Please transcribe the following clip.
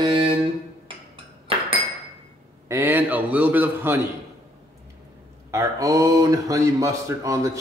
And a little bit of honey. Our own honey mustard on the